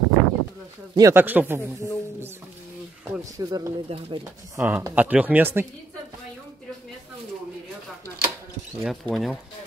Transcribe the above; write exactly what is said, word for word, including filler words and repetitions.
Нет, так что... Ну, вон с Федоровной договоритесь. Ага. А трехместный? Вдвоем в трехместном номере. Вот так. Я понял.